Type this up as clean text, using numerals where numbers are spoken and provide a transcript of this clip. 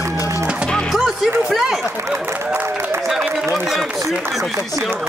Franco, s'il vous plaît. Ils arrivent pas bien dessus, les musiciens.